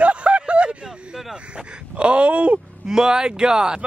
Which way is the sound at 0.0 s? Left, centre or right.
Right.